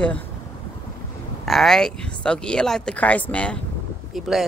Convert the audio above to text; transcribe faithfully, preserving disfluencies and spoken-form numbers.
All right. So give your life to Christ, man. Be blessed.